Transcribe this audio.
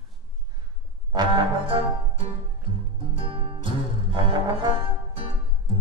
(no speech)